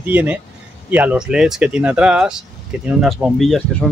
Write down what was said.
Tiene y a los LEDs que tiene atrás, que tiene unas bombillas que son